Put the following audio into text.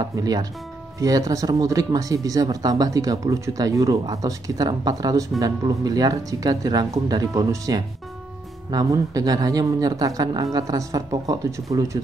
Miliar. Biaya transfer Mudryk masih bisa bertambah 30 juta euro atau sekitar 490 miliar jika dirangkum dari bonusnya. Namun, dengan hanya menyertakan angka transfer pokok 70 juta